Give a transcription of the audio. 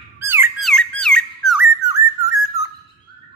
(no speech)